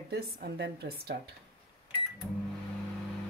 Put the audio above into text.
This and then press start.